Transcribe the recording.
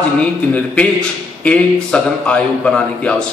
राजनीति निरपेक्ष एक सघन आयोग बनाने की आवश्यकता।